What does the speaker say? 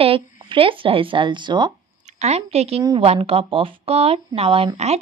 Take fresh rice also. I am taking 1 cup of curd. Now I am adding.